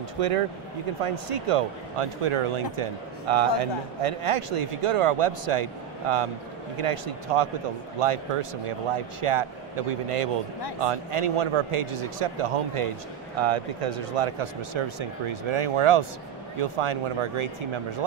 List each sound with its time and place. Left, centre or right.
1.0 s speech: right